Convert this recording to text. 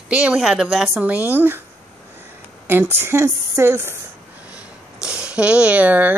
Then we have the Vaseline Intensive Care.